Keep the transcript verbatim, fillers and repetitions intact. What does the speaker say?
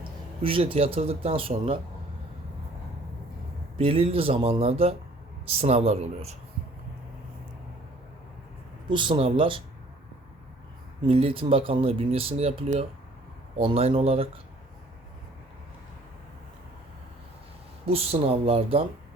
Ücreti yatırdıktan sonra belirli zamanlarda sınavlar oluyor. Bu sınavlar Milli Eğitim Bakanlığı bünyesinde yapılıyor. Online olarak. Bu sınavlardan